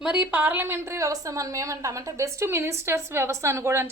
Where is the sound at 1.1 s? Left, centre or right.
Right.